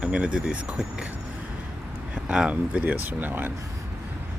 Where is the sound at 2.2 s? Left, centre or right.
Centre.